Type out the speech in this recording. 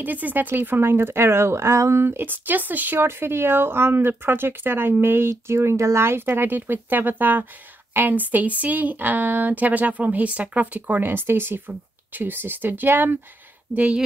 This is Natalie from 9.Arrow. It's just a short video on the project that I made during the live that I did with Tabitha and Stacy. Tabitha from Haystack Crafty Corner and Stacy from Two Sister Jam. They